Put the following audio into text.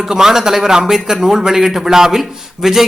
தலைவர் அம்பேத்கர் நூல் வெளியீட்டு விழாவில் விஜய்.